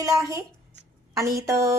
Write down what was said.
आहे आणि इथं.